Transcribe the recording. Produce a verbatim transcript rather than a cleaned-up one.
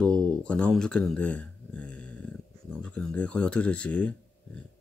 가 나오면 좋겠는데, 예, 나오면 좋겠는데, 거의 어떻게 될지. 예.